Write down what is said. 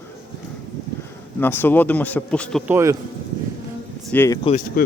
Насолодимося пустотою цієї колись такої.